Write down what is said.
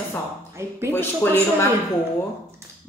Só. Aí pinta Vou escolher uma cor.